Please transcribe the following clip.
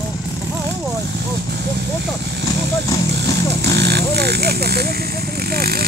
Aha, ovaj, kontakt, tu daj ovaj 254.